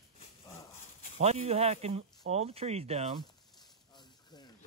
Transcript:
Why are you hacking all the trees down?